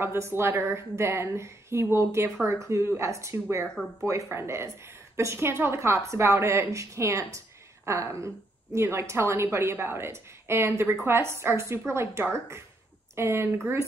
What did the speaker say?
Of this letter, then he will give her a clue as to where her boyfriend is. But she can't tell the cops about it, and she can't, you know, like tell anybody about it. And the requests are super like dark and gruesome.